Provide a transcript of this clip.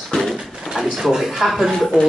School, and it's called It Happened All